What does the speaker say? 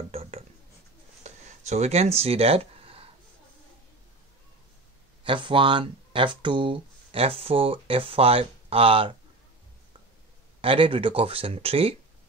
Dot dot. So we can see that F1, F2, F4, F5 are added with the coefficient 3.